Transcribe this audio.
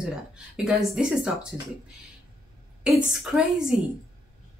To that because this is Talk Tuesday. It's crazy.